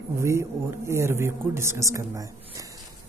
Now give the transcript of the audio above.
वे और एयरवे को डिस्कस करना है।